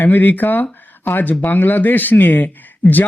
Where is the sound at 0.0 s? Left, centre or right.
Left.